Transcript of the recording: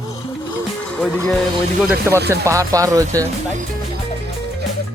ওইদিকেও দেখতে পাচ্ছেন পাহাড় পাহাড় রয়েছে।